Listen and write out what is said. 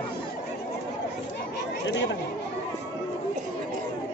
এদিকে তাকান।